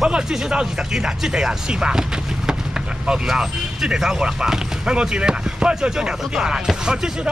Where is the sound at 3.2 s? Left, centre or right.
Centre.